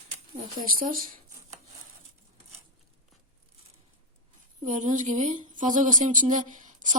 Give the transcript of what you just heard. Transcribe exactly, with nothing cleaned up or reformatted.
Arkadaşlar. Gördüğünüz gibi fazla göstereyim içinde.